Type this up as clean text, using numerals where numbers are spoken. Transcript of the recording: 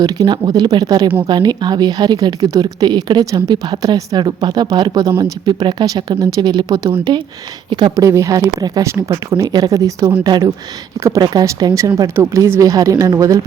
దొరికినా వదిలిపెడతారేమో కానీ ఆ విహారీ గడికి దొరికితే ఇక్కడే చంపి పాత్రేస్తాడు, పద పారిపోదామని చెప్పి ప్రకాష్ అక్కడి నుంచి వెళ్ళిపోతూ ఉంటే ఇక అప్పుడే విహారీ ప్రకాష్ని పట్టుకుని ఎరగదీస్తూ ఉంటాడు. ఇక ప్రకాష్ టెన్షన్ పడుతూ ప్లీజ్ విహారీ నన్ను వదిలి.